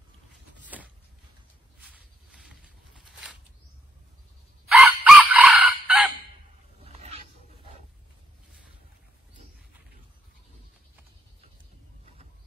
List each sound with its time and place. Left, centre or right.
0.6 s a sound: centre
4.6 s chicken: centre
6.8 s wild animals: right